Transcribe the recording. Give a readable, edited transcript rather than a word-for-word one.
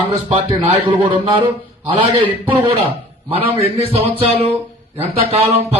Congress party నాయకులు కూడా ఉన్నారు. అలాగే ఇప్పుడు కూడా మనం ఎన్ని సంవత్సరాలు ఎంతకాలం.